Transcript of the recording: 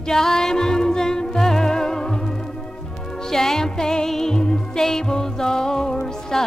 Diamonds and pearls, champagne, sables or